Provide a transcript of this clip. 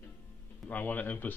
I want to emphasize.